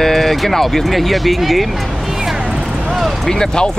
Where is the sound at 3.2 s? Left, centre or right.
Centre.